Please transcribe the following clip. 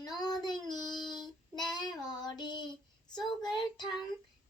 신호등이 내 머리 속을 탕.